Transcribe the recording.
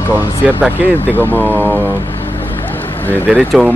Con cierta gente como Derechos.